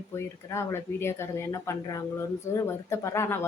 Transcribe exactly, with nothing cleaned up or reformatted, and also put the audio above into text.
போயிருக்கிறா. அவளை மீடியாக்காரங்க என்ன பண்ணுறாங்களோன்னு சொல்லி வருத்தப்படுறா. ஆனால்.